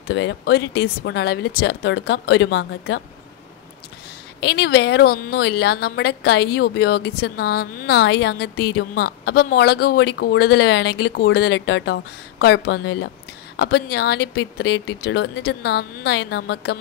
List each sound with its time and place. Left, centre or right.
0.1 s a woman's voice: left
4.4 s a woman's voice: left